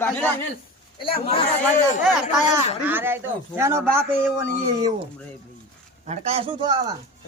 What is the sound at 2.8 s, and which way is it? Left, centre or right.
Speech, centre.